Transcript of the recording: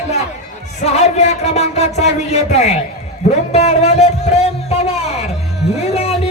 सहाव्या क्रमांकाचा विजेता आहे ब्रुंबाडवाले प्रेम पवार. हिराणी.